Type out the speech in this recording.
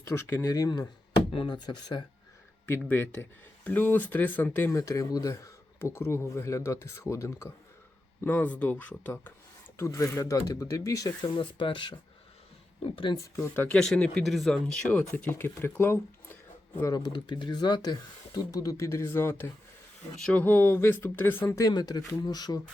Трошки нерівно, можна це все підбити. Плюс 3 см буде по кругу виглядати сходинка. Наздовж отак. Тут виглядати буде більше, це в нас перша. Ну, в принципі, отак. Я ще не підрізав нічого, це тільки приклав. Зараз буду підрізати. Тут буду підрізати. Чого виступ 3 см? Тому що